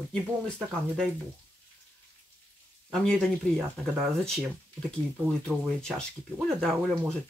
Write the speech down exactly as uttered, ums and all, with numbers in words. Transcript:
Не полный стакан, не дай бог. А мне это неприятно, когда зачем вот такие полулитровые чашки пить. Оля, да, Оля может.